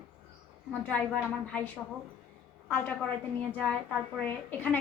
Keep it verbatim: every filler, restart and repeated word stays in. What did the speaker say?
আমার ড্রাইভার, আমার ভাই সহ আলট্রা করাইতে নিয়ে যায়। তারপরে এখানে।